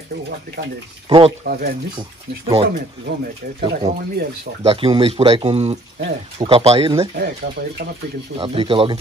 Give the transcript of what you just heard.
Eu vou aplicar neles. Pronto. Pra vermes, totalmente, Vomec. É cada qual 1 ml só. Daqui um mês por aí com o capa ele, né? É, capa ele, capa aplica tudo. Aplica logo.